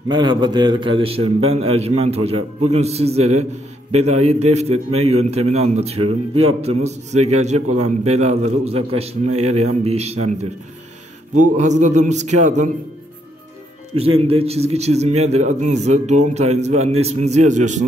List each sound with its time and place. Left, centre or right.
0.1 s a man's voice: centre
11.5 s a man's voice: right
13.9 s a man's voice: right